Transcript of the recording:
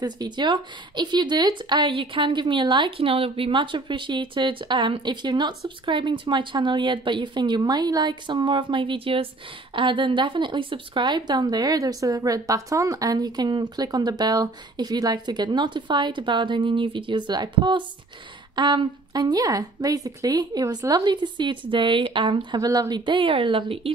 this video. If you did, you can give me a like, you know, it would be much appreciated. If you're not subscribing to my channel yet, but you think you might like some more of my videos, then definitely subscribe down there. There's a red button and you can click on the bell if you'd like to get notified about any new videos that I post. And yeah, basically, it was lovely to see you today. Have a lovely day or a lovely evening.